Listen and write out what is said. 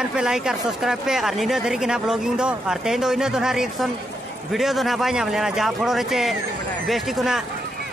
पे लाइक और सब्सक्राइब पे और निना धरी के ना ब्लॉगिंग दो और तेहें दो इना दो ना रिएक्शन वीडियो दो ना बाय नाम लेना जहां फड़ो रे चे बेस्टी को ना।